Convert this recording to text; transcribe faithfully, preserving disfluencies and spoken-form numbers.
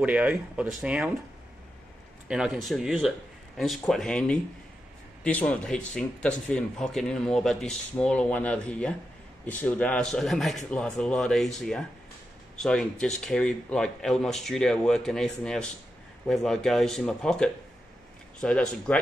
Audio or the sound, and I can still use it, and it's quite handy. This one with the heatsink doesn't fit in my pocket anymore, but this smaller one over here, it still does, so that makes life a lot easier. So I can just carry like all my studio work and everything else wherever I go is in my pocket. So that's a great